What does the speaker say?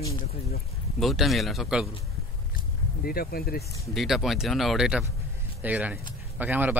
ବହୁତ ଟାଇମ୍ ହେଇଗଲାଣି ସକାଳୁ। 2:35। 2:35 ମାନେ 2:30 ହେଇଗଲାଣି। ବାକି ଆମର।